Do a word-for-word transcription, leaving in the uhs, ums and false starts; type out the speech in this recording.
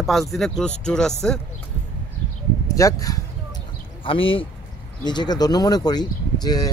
পাঁচ দিনের cruise tour আছে। যাক, আমি নিজেকে ধন্য মনে করি যে।